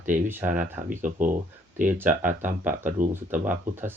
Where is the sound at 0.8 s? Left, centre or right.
Right.